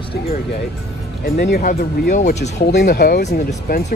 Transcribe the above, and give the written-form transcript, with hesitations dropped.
To irrigate. And then you have the reel, which is holding the hose and the dispenser.